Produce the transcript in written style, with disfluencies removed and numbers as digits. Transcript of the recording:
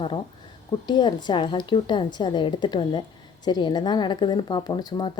மரம் குட்டியாக இருந்துச்சு, அழகாக க்யூட்டாக இருந்துச்சு. அதை எடுத்துகிட்டு வந்தேன். சரி என்ன தான் நடக்குதுன்னு பார்ப்போம்னு சும்மா.